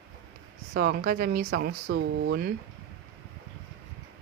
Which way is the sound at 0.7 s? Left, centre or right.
Right.